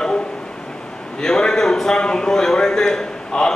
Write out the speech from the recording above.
ఎవరైతే ఉత్సాహంగా ఉంటారో, ఎవరైతే.